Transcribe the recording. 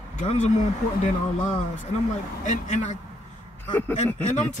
Guns are more important than our lives. And I'm like, and I'm